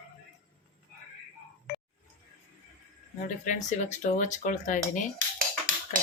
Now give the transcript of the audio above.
ನೋಡಿ ಫ್ರೆಂಡ್ಸ್, ಇವಾಗ ಸ್ಟೋವ್ ಹಚ್ಕೊಳ್ತಾ ಇದ್ದೀನಿ.